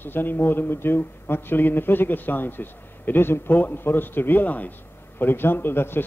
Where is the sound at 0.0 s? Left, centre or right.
Left.